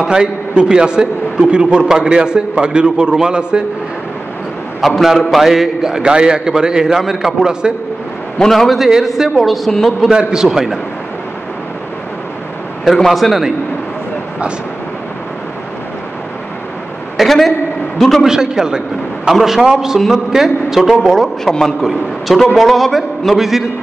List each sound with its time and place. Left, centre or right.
0.0 s a man's voice: centre
4.8 s a man's voice: centre
8.5 s a man's voice: centre
10.1 s a man's voice: centre
12.9 s a man's voice: centre
17.2 s a man's voice: centre
18.2 s a man's voice: centre